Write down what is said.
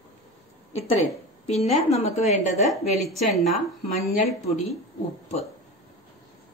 ഇത്രയും. പിന്നെ നമുക്ക് വേണ്ടത് വെളിച്ചെണ്ണ, മഞ്ഞൾപ്പൊടി, ഉപ്പ്.